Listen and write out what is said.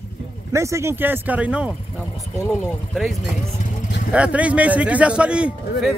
Nem sei quem que é esse cara aí, não. Não, moço, Cololô, 3 meses. É, 3 meses, se ele quiser só ali.